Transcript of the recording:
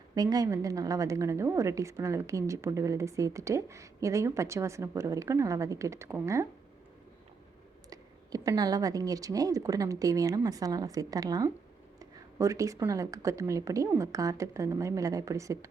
வெங்காயம் வந்து நல்லா வதங்கினதும் ஒரு டீஸ்பூன் அளவுக்கு இஞ்சி பூண்டு விழுது சேர்த்துட்டு இதையும் பச்சை வாசனை போகிற வரைக்கும் நல்லா வதக்கி எடுத்துக்கோங்க. இப்போ நல்லா வதங்கிருச்சுங்க. இது கூட நம்ம தேவையான மசாலாலாம் சேர்த்துடலாம். ஒரு டீஸ்பூன் அளவுக்கு கொத்தமல்லி பொடி, உங்கள் காரத்துக்கு தகுந்த மாதிரி மிளகாய் பொடி சேர்த்து.